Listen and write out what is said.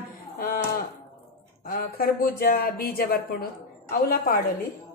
ಖರ್ಬೂಜ ಬೀಜ ಬರ್ಪುಂಡು ಅವಲ ಪಾಡೊಲಿ.